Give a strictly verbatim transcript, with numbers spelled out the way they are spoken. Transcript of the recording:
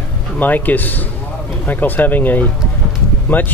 Mike is Michael's having a much